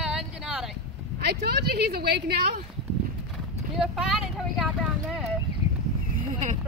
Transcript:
Engine attic. I told you he's awake now. He was fine until we got down there.